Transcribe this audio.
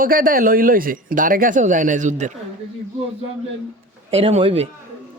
কায়দায় লইছে, দাঁড়ে কাছেও যায় না যুদ্ধের, এরকম হইবে।